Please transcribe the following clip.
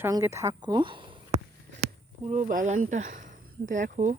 সঙ্গে থাকো, পুরো বাগানটা দেখো।